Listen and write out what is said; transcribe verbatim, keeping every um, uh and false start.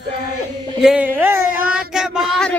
ये आंख मार।